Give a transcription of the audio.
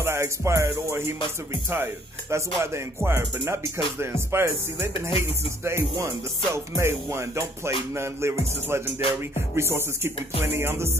I expired or he must have retired. That's why they inquired, but not because they're inspired. See, they've been hating since day one, the self-made one. Don't play none, lyrics is legendary. Resources keep them plenty. I'm the